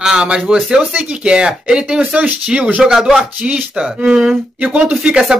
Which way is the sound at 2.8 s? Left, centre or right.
Centre.